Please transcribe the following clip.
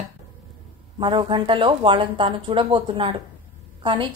మరో గంటలో వాళ్ళని తాను చూడబోతున్నాడు. కానీ